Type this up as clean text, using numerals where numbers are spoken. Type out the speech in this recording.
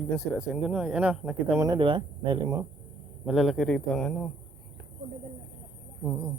Yung sira sa indo, no? Ay, ano, nakita mo na, di ba? Nahiling mo? Malalaki rito ang ano. Oo.